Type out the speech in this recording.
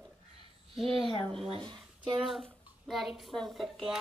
ये है हमारी। चलो गाड़ी पसंद करते हैं।